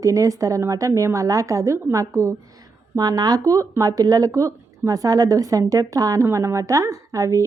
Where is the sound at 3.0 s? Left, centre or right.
Right.